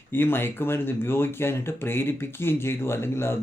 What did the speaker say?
ഈ മയക്കുമരുന്ന് ഉപയോഗിക്കാനായിട്ട് പ്രേരിപ്പിക്കുകയും ചെയ്തു, അല്ലെങ്കിൽ അത്.